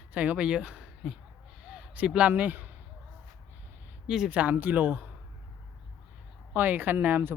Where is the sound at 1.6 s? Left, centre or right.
Centre.